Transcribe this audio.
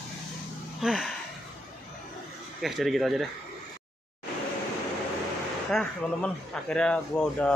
Oke, jadi gitu aja deh. Nah, teman-teman, akhirnya gua udah